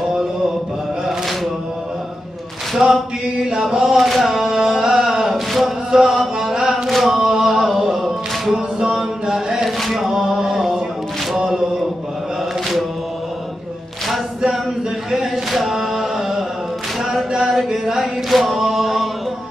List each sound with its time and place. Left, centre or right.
2.8 s chant: centre
5.9 s music: centre
6.5 s chant: centre
6.9 s chant: centre
7.2 s a sound: centre
8.7 s mantra: centre
9.8 s chant: centre
10.0 s a sound: centre
11.3 s mantra: centre
15.0 s a sound: centre
17.3 s chant: centre